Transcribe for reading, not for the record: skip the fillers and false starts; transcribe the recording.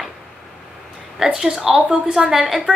Let's just all focus on them. And for